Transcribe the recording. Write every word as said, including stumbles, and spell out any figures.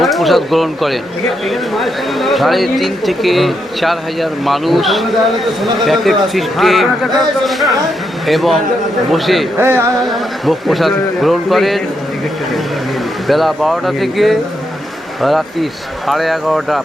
ভোগ প্রসাদ গ্রহণ করেন। সাড়ে তিন থেকে চার হাজার মানুষ প্যাকেট সিস্টেম এবং বসে ভোগ প্রসাদ গ্রহণ করেন। বেলা বারোটা থেকে রাত্রি সাড়ে এগারোটা।